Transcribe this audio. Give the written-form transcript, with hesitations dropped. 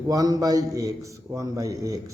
One by x, one by x.